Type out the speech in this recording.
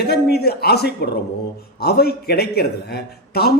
எதன் மீது ஆசைப்படுறோமோ அவை கிடைக்கிறதுல தாமதம்.